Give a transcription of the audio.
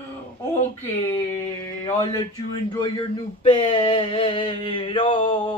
Okay, I'll let you enjoy your new bed. Oh.